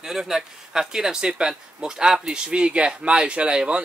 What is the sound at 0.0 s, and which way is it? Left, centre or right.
Speech, centre.